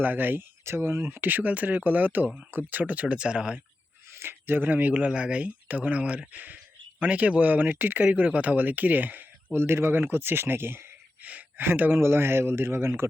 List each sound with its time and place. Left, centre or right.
0.0 s speech: right
0.6 s speech: right
1.1 s speech: right; by 3.6 s centre
4.2 s speech: right
9.5 s speech: right
11.2 s gasp: right
11.6 s speech: right